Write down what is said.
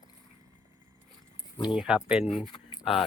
นี่ครับเป็น